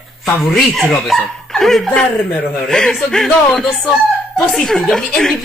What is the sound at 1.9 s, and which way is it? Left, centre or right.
A woman's voice, centre.